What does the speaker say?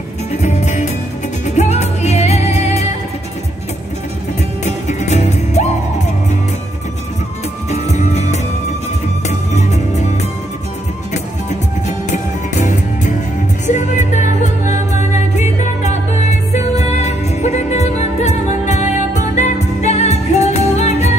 Oh yeah. Sudah bertahun lamanya kita tak bersua, pada teman-teman ayah bunda dan keluarga.